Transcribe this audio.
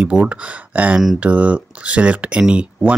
Keyboard and select any one.